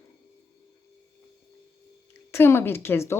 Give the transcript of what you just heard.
Tığımı bir kez